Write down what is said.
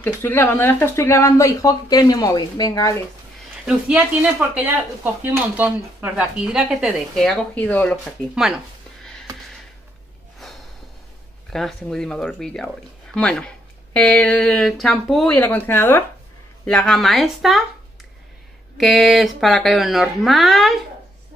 Que estoy grabando, ya que estoy grabando, hijo, que quiere mi móvil. Venga, Alex. Lucía tiene porque ella cogió un montón los de aquí. Dirá que te dé, que ha cogido los de aquí. Bueno. Ganas tengo de irme a dormir ya hoy. Bueno, el champú y el acondicionador. La gama esta, que es para cabello normal.